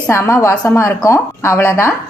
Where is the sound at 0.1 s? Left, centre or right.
Left.